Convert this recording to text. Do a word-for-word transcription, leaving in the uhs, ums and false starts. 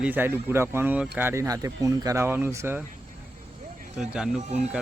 પેલી સાઈડ ઊભું રાખવાનું, કાઢીને હાથે પૂર્ણ કરાવવાનું છે. તો જાનનું પૂર્ણ.